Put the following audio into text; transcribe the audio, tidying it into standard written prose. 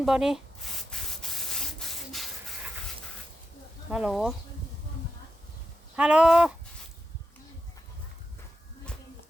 บ่นี่ ฮัลโหล ฮัลโหล